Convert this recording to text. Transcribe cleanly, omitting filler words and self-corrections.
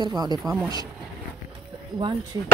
Get for how much? One tree.